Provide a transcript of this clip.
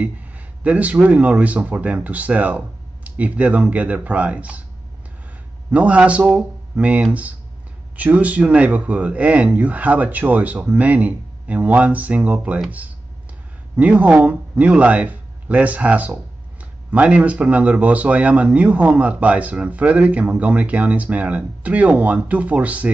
There is really no reason for them to sell if they don't get their price. No hassle means choose your neighborhood and you have a choice of many in one single place. New home, new life, less hassle. My name is Fernando Herboso. I am a new home advisor in Frederick and Montgomery Counties, Maryland. 301-246.